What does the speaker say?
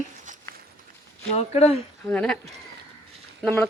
നോക്കടാ. അങ്ങനെ നമ്മൾ.